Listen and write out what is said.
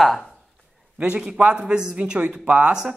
Veja que 4 vezes 28 passa.